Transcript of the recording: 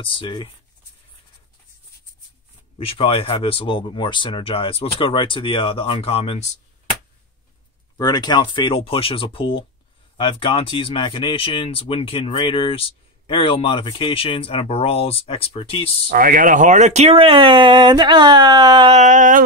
Let's see. We should probably have this a little bit more synergized. Let's go right to the uncommons. We're going to count Fatal Push as a pool. I have Gonti's Machinations, Windkin Raiders, Aerial Modifications, and a Baral's Expertise. I got a Heart of Kiran! Ah,